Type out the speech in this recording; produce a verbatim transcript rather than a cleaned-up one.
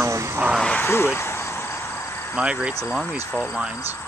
Uh, fluid migrates along these fault lines.